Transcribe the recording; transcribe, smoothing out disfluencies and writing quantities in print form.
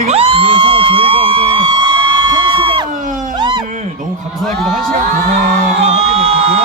위해서 저희가 오늘 한 시간을 너무 감사하게도 1시간 공연을 하게 됐는데요.